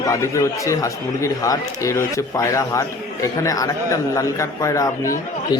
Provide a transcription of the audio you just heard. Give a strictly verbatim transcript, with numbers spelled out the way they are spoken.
বাদিকে হচ্ছে হাঁস মুরগির হাট, এ রয়েছে পায়রা হাট। এখানে আরেকটা লাল কাঠ পায়রা আপনি।